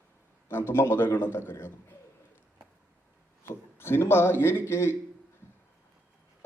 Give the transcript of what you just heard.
ನಾನು ತುಂಬ ಮದುವೆಗಳು ಅಂತ ಕರೆಯೋದು. ಸೊ ಸಿನಿಮಾ ಏನಕ್ಕೆ?